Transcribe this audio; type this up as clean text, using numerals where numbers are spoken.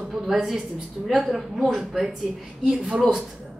Под воздействием стимуляторов может пойти и в рост.